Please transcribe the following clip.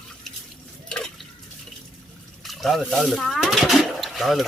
காதுல காதுல காதுல.